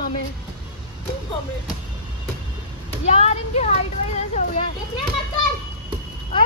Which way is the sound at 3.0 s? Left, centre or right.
Centre.